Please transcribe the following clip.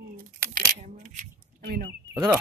With the camera. I mean, no. Look at the